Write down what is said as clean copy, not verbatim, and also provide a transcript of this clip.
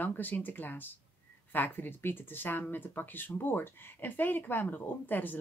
Blanke Sinterklaas. Vaak vielen de pieten tezamen met de pakjes van boord en velen kwamen er om tijdens de